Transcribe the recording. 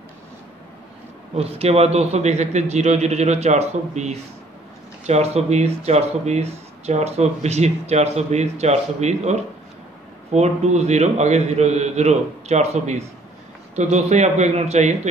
उसके बाद दोस्तों देख सकते हैं 0 0 0 420 420 420 420 420 420 और 420 आगे 0 0 0 420। तो दोस्तों ये आपको एक नोट चाहिए। तो।